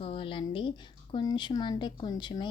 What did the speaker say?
కొంచెం అంటే కొంచెమే.